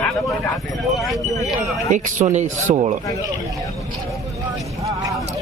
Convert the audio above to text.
116.